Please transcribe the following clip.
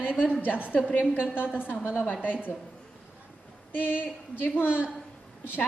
शाळेवर जास्त प्रेम करतात असं आम्हाला वाटायचं. ते जेव्हा.